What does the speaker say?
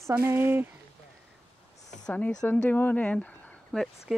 Sunny, sunny Sunday morning. Let's get